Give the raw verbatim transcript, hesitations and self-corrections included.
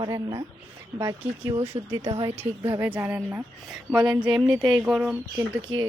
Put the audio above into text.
করেন না বা কি কি ওষুধ দিতে হয় ঠিকভাবে জানেন না। বলেন যে এমনিতেই গরম, কিন্তু কি।